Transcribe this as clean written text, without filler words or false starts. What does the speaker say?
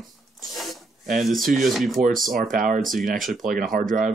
And the two USB ports are powered, so you can actually plug in a hard drive.